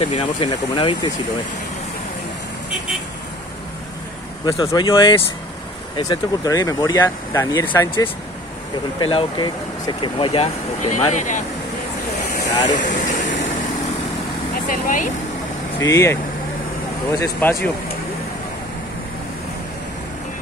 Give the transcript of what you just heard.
Terminamos en la Comuna 20 de Siloé. Nuestro sueño es el Centro Cultural y de Memoria Daniel Sánchez, que fue el pelado que se quemó allá, lo quemaron. Claro. ¿Hacerlo ahí? Sí, todo ese espacio.